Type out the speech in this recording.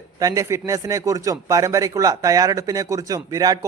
തന്റെ ഫിറ്റ്നസിനെ കുറിച്ചും പരമ്പരയ്ക്കുള്ള തയ്യാറെടുപ്പിനെ കുറിച്ചും വിരാട്.